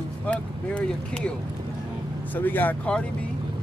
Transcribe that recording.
Fuck, marry, or kill. So we got Cardi B,